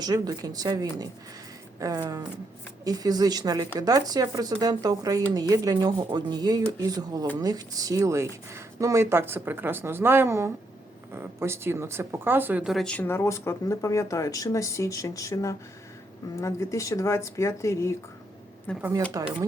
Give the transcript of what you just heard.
Жив до кінця війни. І фізична ліквідація президента України є для нього однією із головних цілей. Ну, ми і так це прекрасно знаємо, постійно це показую. До речі, на розклад не пам'ятаю, чи на січень, чи на 2025 рік. Не пам'ятаю. Мені